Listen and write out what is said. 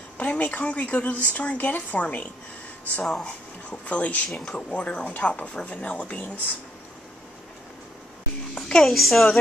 But I make Hungry go to the store and get it for me. So hopefully she didn't put water on top of her vanilla beans. Okay, so